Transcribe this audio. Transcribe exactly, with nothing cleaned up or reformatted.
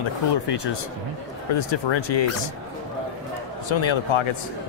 The cooler features mm-hmm. where this differentiates some of the other pockets.